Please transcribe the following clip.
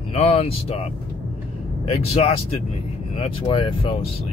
Non-stop. Exhausted me, and that's why I fell asleep.